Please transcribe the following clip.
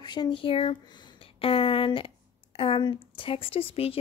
Option here, and text to speech.